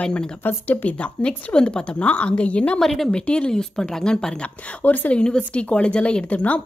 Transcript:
பண்ணுங்கள். First step இதுதான். Next வந்து பார்த்தோம்னா அங்கே என்ன மாதிரியான மெட்டீரியல் யூஸ் பண்ணுறாங்கன்னு பாருங்கள். ஒரு சில யூனிவர்சிட்டி காலேஜெல்லாம் எடுத்தோம்னா